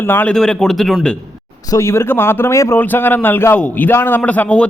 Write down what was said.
നാളിതുവരെ കൊടുത്തിട്ടുണ്ട്. സോ ഇവർക്ക് മാത്രമേ പ്രോത്സാഹനം നൽകാവൂ. ഇതാണ് നമ്മുടെ സമൂഹ.